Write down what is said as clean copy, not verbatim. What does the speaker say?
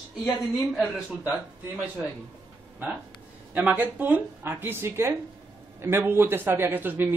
I ja tenim el resultat, tenim això d'aquí. Va? I amb aquest punt, aquí sí que m'he volgut estalviar aquests 20.